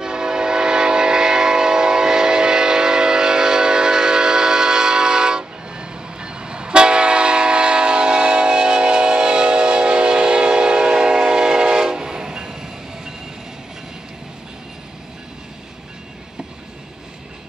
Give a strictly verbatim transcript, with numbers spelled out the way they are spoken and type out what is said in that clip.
(no speech)